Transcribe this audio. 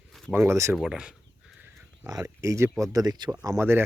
বাংলাদেশের বর্ডার। আর এই যে পদ্মা দেখছো, আমাদের।